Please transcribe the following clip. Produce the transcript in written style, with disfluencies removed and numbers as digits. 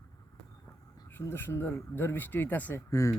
সুন্দর সুন্দর ঝড় বৃষ্টি হইতাছে।